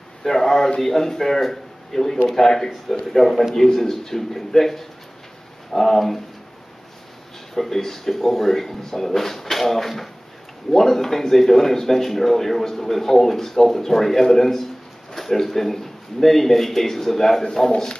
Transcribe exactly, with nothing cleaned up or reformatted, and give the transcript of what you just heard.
There are the unfair, illegal tactics that the government uses to convict. Um, just quickly skip over some of this. Um, one of the things they do, and it was mentioned earlier, was to withhold exculpatory evidence. There's been many, many cases of that. It's almost